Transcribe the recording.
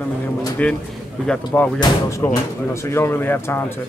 And then when you didn't, we got the ball, we got to go score. You know, so you don't really have time to.